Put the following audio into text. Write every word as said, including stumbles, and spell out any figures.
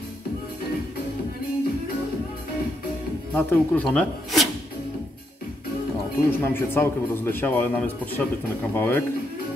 Na te ukruszone. O, tu już nam się całkiem rozleciało, ale nam jest potrzebny ten kawałek.